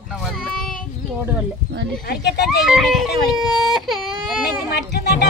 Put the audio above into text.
தோடு வரல. வலிக்கத்தான் செய்யும். இன்னைக்கு தான் வலிக்கும். இன்னைக்கு மட்டும்தான்டா.